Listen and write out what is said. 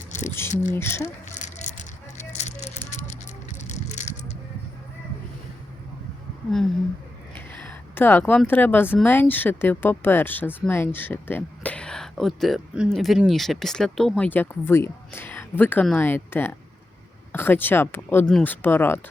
Точніше. Угу. Так, вам треба зменшити, по-перше, зменшити. От, вірніше, після того, як ви виконаєте хоча б одну з порад.